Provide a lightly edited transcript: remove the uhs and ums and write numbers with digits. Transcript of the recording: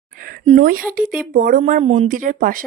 নৈহাটিতে বড়মার মন্দিরের পাশে।